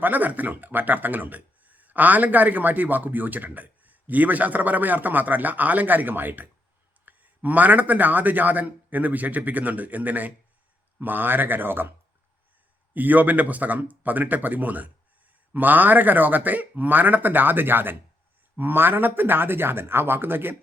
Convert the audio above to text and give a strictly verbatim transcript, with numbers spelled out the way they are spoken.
പലതരത്തിലുണ്ട്, മറ്റർത്ഥങ്ങളുണ്ട്. ആലങ്കാരികമായിട്ട് ഈ വാക്ക് ഉപയോഗിച്ചിട്ടുണ്ട്. ജീവശാസ്ത്രപരമായ അർത്ഥം മാത്രമല്ല, ആലങ്കാരികമായിട്ട്. മരണത്തിന്റെ ആദ്യജാതൻ എന്ന് വിശേഷിപ്പിക്കുന്നുണ്ട്. എന്തിനെ? മാരകരോഗം. ഇയ്യോബിന്റെ പുസ്തകം പതിനെട്ട് പതിമൂന്ന്. മാരക രോഗത്തെ മരണത്തിന്റെ ആദ്യജാതൻ, മരണത്തിന്റെ ആദ്യജാതൻ. ആ വാക്ക് നോക്കിയാൽ.